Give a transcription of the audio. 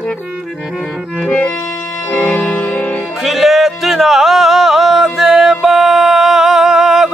کھلے تنا دے باغ۔